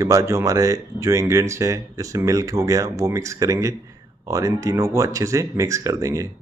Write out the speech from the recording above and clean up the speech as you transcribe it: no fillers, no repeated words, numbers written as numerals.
के बाद जो हमारे जो इंग्रेडिएंट्स हैं जैसे मिल्क हो गया वो मिक्स करेंगे और इन तीनों को अच्छे से मिक्स कर देंगे।